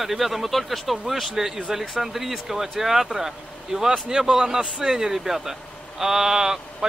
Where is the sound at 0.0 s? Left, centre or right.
Centre.